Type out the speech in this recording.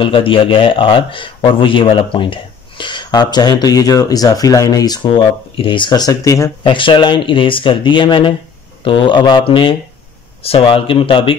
का दिया गया है आर, और वो ये वाला पॉइंट है। आप चाहें तो ये जो इजाफी लाइन है इसको आप इरेज कर सकते हैं। Extra line erase कर दी है मैंने। तो अब आपने सवाल के मुताबिक।